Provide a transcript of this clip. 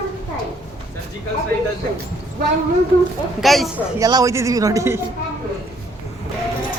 Guys, ಎಲ್ಲ ಹೋಯ್ತಿದೀವಿ ನೋಡಿ.